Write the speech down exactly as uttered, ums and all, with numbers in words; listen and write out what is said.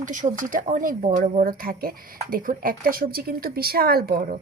কিন্তু সবজিটা অনেক বড় বড় থাকে। দেখুন, একটা সবজি কিন্তু বিশাল বড়।